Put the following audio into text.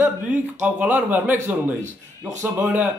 Büyük kavgalar vermek zorundayız. Yoksa böyle.